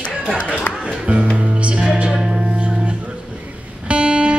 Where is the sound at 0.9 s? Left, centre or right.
Right.